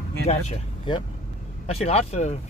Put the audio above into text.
Hand dipped. Gotcha. Yep. I see lots of